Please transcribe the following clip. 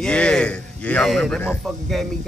Yeah, I remember that. Motherfucker gave me.